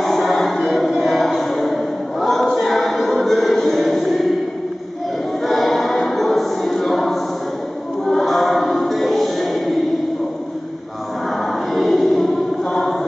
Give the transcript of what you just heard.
Sainte Vierge, obtiens-nous de Jésus de faire un beau silence pour habiter chez lui. Marie,